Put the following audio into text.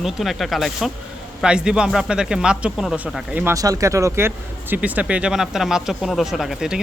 নতুন একটা collection, price দিব আমরা আপনাদেরকে মাত্র 1500 টাকা। এই মাশাল ক্যাটালগের থ্রি পিসটা পেয়ে যাবেন আপনারা মাত্র 1500 টাকাতে। এটা।